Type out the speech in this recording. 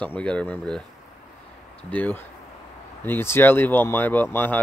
Something we got to remember to do. And you can see I leave all my hive.